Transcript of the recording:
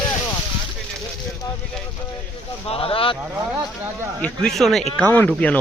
2151 રૂપિયાનો.